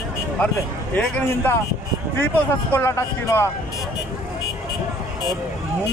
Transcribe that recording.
හරිද? ඒක හින්දා ත්‍රිපෝසස් කොල්ලටත් කියනවා.